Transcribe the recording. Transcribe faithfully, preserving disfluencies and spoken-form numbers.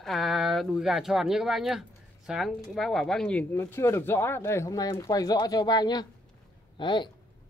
À, đùi gà tròn nhé các bác nhé. Sáng bác bảo bác nhìn nó chưa được rõ. Đây hôm nay em quay rõ cho bác nhé. Đấy.